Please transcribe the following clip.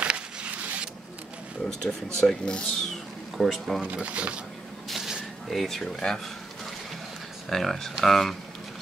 Those different segments correspond with the A through F. Anyways,